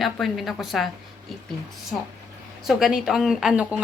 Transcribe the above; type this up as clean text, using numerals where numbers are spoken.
Appointment ako sa ipin. So ganito ang ano ko.